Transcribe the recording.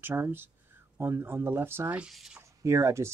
terms on the left side. Here I just